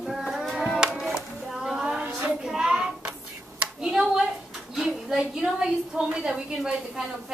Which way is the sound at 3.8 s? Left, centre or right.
Centre.